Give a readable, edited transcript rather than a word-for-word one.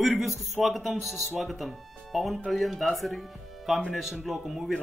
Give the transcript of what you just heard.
రివ్యూస్కు స్వాగతం, సుస్వాగతం. పవన్ కళ్యాణ్ దాసరి కాంబినేషన్లో ఒక మూవీ.